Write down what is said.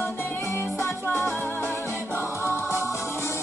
Donné sa joie. Il est bon.